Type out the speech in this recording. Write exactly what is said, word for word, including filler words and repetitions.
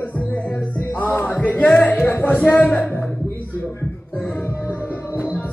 Ah, très bien. Et la troisième.